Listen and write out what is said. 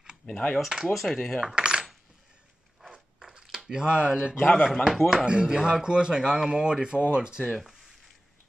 Men har I også kurser i det her? Vi har lidt Jeg har i hvert fald mange kurser hernede. Vi har kurser en gang om året i forhold til.